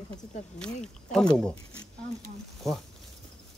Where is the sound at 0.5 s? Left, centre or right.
Centre.